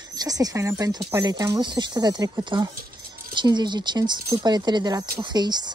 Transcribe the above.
Și asta e faină pentru palete. Am văzut-o și data trecută. 50 de cenți, pui paletele de la Too Faced.